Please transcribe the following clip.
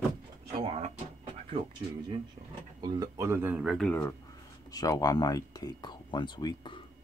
샤워 안 할 필요 없지, 그지? Other than regular shower I might take once a week.